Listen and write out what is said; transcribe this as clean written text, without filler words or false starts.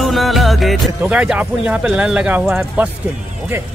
तो गाइस आप यहाँ पे लाइन लगा हुआ है बस के लिए, ओके।